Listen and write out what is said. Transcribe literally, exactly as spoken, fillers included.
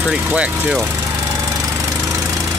Pretty quick too.